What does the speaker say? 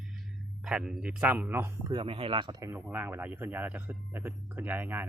แผ่นยิปซัมเนาะเพื่อไม่ให้รากเขาแทงลงข้างล่างเวลาจะเคลื่อนย้ายเราจะขึ้นได้เคลื่อนย้ายง่าย